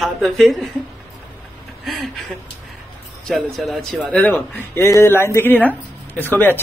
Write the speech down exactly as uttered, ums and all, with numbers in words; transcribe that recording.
हाँ तो फिर चलो चलो अच्छी बात है। देखो ये लाइन दिख रही ना, इसको भी अच्छे।